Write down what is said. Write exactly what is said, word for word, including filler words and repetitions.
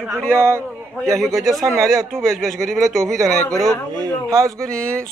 Cúkuriya, ya hi goijjé sámne ari ettú bec bec gorí bóle toufik enayet gorouk. Hás gorí.